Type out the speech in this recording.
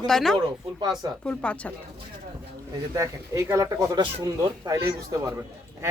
তাই না? বড়, ফুল 5 হাত। ফুল 5 হাত। এই যে দেখেন এই কালারটা কতটা সুন্দর, তাইলেই বুঝতে পারবেন।